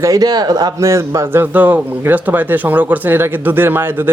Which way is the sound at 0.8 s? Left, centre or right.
Right.